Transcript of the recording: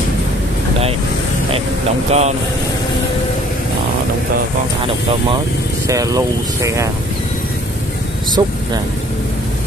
Đây, động cơ này. Đó, động cơ có cả động cơ mới, xe lu, xe xúc nè.